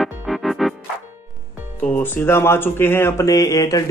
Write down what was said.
तो सीधा हम आ चुके हैं अपने एयरटेल।